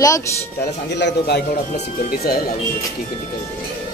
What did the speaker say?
लक्ष. त्याला सांगितलं का तो गायकवाड आपला सिक्युरिटीचा आहे, लावून दे. ठीक आहे, ठीक आहे.